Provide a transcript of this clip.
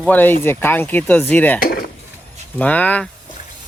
পরে এই যে কাঙ্ক্ষিত জিরা মা।